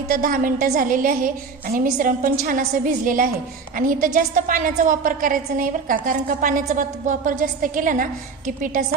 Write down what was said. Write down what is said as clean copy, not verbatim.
इथं 10 मिनटं झालेले आहे आणि मिश्रण पण छान असं भिजलेलं आहे. आणि इथं जास्त पाण्याचा वापर करायचा नाही बरं का, कारण का पाण्याचा वापर जास्त केला ना की पीठ असं.